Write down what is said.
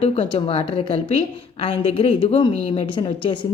కొంచెం వాటర్ కలిపి ఆయన దగ్గర ఇదిగో మీ మెడిసిన్ వచ్చేసింది.